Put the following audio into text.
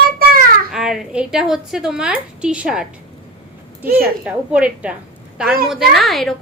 আর এইটা হচ্ছে তোমার টি শার্টটা উপরেরটা, তার মধ্যে না এরকম।